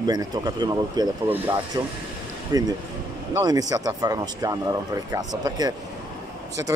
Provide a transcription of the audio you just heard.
Bene, tocca prima col piede e poi col braccio. Quindi non iniziate a fare uno scandalo, a rompere il cazzo, perché siete.